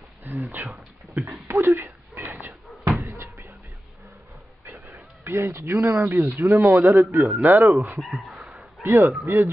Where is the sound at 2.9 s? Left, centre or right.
Right.